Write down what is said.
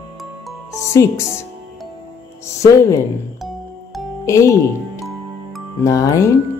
6, 7, 8, 9.